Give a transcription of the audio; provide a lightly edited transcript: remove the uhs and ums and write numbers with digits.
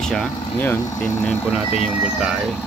Siya. Ngayon, tingnan po natin yung voltahe.